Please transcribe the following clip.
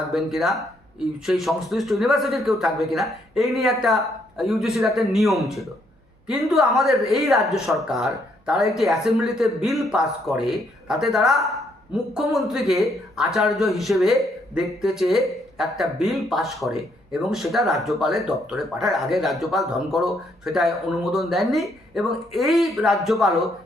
থাকবেন কিনা, সেই সংশ্লিষ্ট ইউনিভার্সিটির কেউ থাকবে কিনা, এই নিয়ে একটা ইউজিসির একটা নিয়ম ছিল। কিন্তু আমাদের এই রাজ্য সরকার তারা একটি অ্যাসেম্বলিতে বিল পাস করে, তাতে তারা মুখ্যমন্ত্রীকে আচার্য হিসেবে দেখতে চেয়ে একটা বিল পাস করে এবং সেটা রাজ্যপালের দপ্তরে পাঠায়। আগে রাজ্যপাল ধনখড়ও সেটায় অনুমোদন দেননি এবং এই রাজ্যপালও।